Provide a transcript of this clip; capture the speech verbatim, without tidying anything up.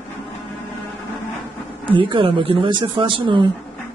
Ih, caramba, aqui não vai ser fácil não, hein?